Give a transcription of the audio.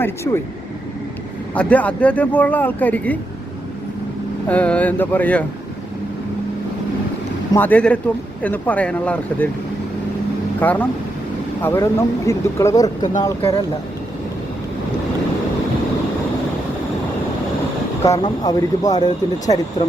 മരിച്ചുപോയി. അദ്ദേഹത്തെ പോലുള്ള ആൾക്കാർക്ക് എന്താ പറയുക, മതേതരത്വം എന്ന് പറയാനുള്ള അർഹതയുണ്ട്. കാരണം അവരൊന്നും ഹിന്ദുക്കളെ വെറുക്കുന്ന ആൾക്കാരല്ല. കാരണം അവർക്ക് ഭാരതത്തിന്റെ ചരിത്രം.